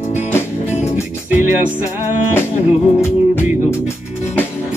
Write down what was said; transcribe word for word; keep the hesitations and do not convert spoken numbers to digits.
Me exilias al olvido.